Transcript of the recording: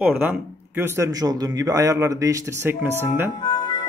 Oradan göstermiş olduğum gibi ayarları değiştir sekmesinden.